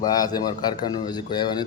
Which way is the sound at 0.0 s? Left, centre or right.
Centre.